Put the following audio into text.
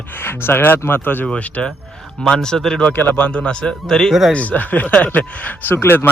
सगळ्यात महत्वाची गोष्ट, माणसं तरी डोक्याला बांधून असं तरी फिरायले. सुकलेत.